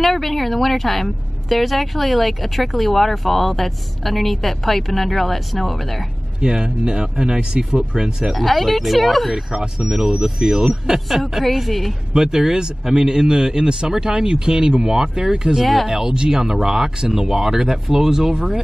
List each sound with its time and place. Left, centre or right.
0.0 s a woman's voice: centre
6.4 s speech: centre
8.4 s a woman's voice: centre
9.5 s speech: right
11.4 s a woman's voice: centre
12.1 s speech: centre
15.6 s a woman's voice: centre
15.9 s speech: centre